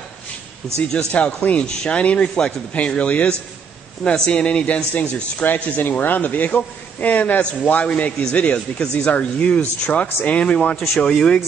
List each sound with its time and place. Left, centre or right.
0.7 s a man's voice: left